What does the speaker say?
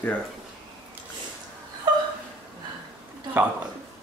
Yeah. Chocolate.